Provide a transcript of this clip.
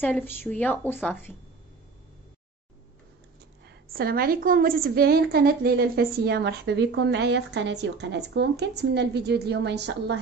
مختلف شوية وصافي. السلام عليكم متتبعين قناة ليلى الفاسيه، مرحبا بكم معايا في قناتي وقناتكم. كنتمنى الفيديو اليوم ان شاء الله.